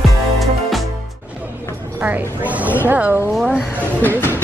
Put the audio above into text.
All right, so here's